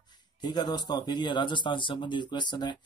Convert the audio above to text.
ठीक है दोस्तों, फिर ये राजस्थान से संबंधित क्वेश्चन है।